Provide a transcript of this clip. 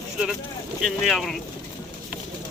Kuşların kendi yavrum.